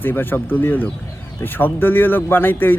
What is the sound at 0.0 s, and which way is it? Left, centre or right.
Speech, left.